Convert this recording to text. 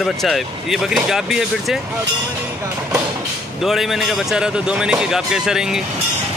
बच्चा है। ये बकरी गाब भी है फिर से? 2-2.5 महीने का बच्चा रहा तो 2 महीने की गाब कैसे रहेंगी?